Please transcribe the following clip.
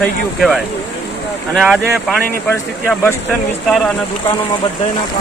થઈ ગયું કહેવાય. અને આજે પાણીની પરિસ્થિતિ આ બસ સ્ટેન્ડ વિસ્તાર અને દુકાનોમાં બધાના.